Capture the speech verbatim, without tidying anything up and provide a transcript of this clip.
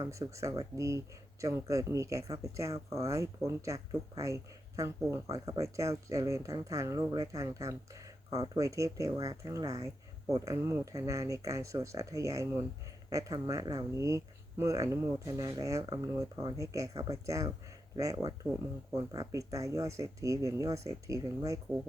ความสุขสวัสดี จงเกิดมีแก่ข้าพเจ้า ขอให้พ้นจากทุกข์ภัยทั้งปวง ขอให้ข้าพเจ้าเจริญทั้งทางโลกและทางธรรม ขอทวยเทพเทวาทั้งหลาย โปรดอนุโมทนาในการสวดสาธยายมนต์และธรรมะเหล่านี้ เมื่ออนุโมทนาแล้ว อำนวยพรให้แก่ข้าพเจ้า และวัตถุมงคลพระปิดตายอดเศรษฐี เหรียญยอดเศรษฐี เหรียญไหว้ครู